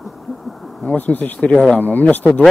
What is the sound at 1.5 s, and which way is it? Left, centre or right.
Speech, centre.